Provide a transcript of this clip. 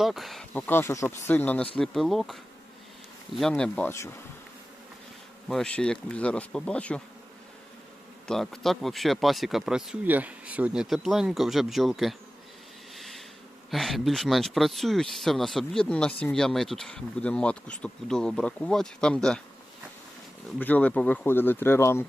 Так, поки що, щоб сильно несли пилок, я не бачу. Може, ще якусь зараз побачу. Так, взагалі пасіка працює. Сьогодні тепленько, вже бджолки більш-менш працюють. Це в нас об'єднана сім'я, ми тут будемо матку стопудово бракувати. Там, де бджоли повиходили три рамки.